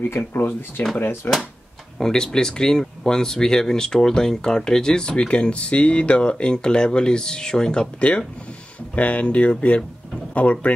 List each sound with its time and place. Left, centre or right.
0.1 s speech: left
0.9 s speech: left
2.0 s speech: centre
8.9 s speech: left